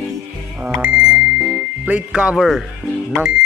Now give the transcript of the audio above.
Plate cover ng